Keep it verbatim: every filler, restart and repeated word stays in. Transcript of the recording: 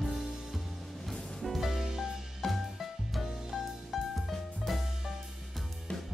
(no speech)